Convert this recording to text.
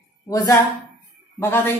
वजा. बघा आता.